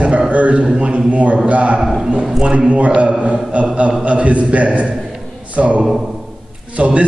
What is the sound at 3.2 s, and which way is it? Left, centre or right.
A man's voice, right.